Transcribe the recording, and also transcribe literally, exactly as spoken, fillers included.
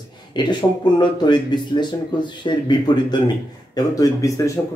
এটা সম্পূর্ণ তড়িৎ বিশ্লেষণ কোষের বিপরীতধর্মী। যেমন তড়িৎ বিশ্লেষণ।